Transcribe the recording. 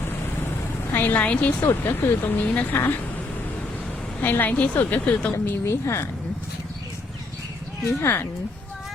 ไฮไลท์ที่สุดก็คือตรงนี้นะคะ ไฮไลท์ที่สุดก็คือตรงมีวิหาร วิหาร